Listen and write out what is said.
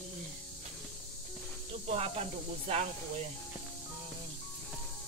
Tupo hapa ndugu zangu we.